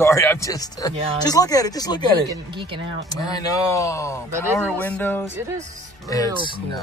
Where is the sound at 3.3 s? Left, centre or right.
Centre.